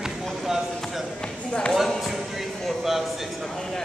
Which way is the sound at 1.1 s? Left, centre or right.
Centre.